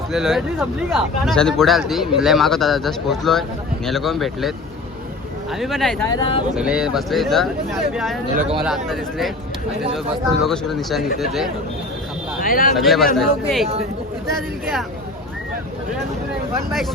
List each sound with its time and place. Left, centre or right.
0.1 s speech: centre
6.1 s speech: centre
6.6 s speech: centre
8.4 s speech: right
8.6 s speech: centre
10.4 s speech: centre
12.4 s speech: left
12.7 s speech: centre